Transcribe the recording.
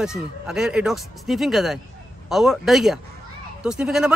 चाहिए। अगर एक डॉग स्निफिंग कर रहा है और वो डर गया तो स्निफिंग करना।